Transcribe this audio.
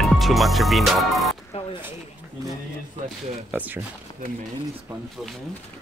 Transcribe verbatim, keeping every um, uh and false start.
Too much vino. But we were eating. You need to use like the That's true. The meme, SpongeBob meme.